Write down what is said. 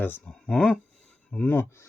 О, воно.